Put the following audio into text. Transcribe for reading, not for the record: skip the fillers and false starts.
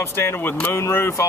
I'm standing with Moonroof.